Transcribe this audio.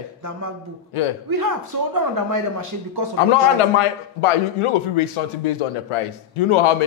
Than MacBook. Yeah. We have. So don't undermine the machine because of I'm not undermining, but you know if you rate something based on the price. Do you know how many?